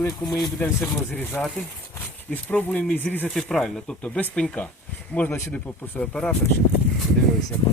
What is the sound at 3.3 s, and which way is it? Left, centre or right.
Speech, centre.